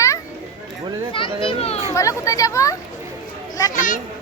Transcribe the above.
বলে দে কোথায় যাবি? বলো কোথায় যাবো?